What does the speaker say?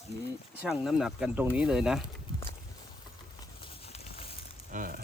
นี้ชั่งน้ำหนักกันตรงนี้เลยนะ